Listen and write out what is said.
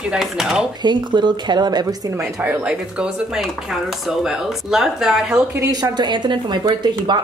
You guys know. Pink little kettle I've ever seen in my entire life. It goes with my counter so well. Love that. Hello Kitty, shout out to Antonin for my birthday. He bought